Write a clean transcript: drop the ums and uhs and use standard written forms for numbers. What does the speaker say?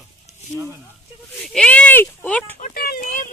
এই ওঠ। ওটা।